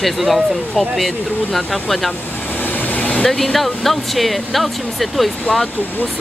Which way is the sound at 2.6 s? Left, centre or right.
Left.